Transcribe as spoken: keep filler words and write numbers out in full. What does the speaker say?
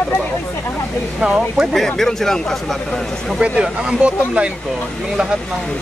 Trabaho. No, pwede yun. Meron silang kasulatan. No, pwede yun. Ang, ang bottom line ko, yung lahat ng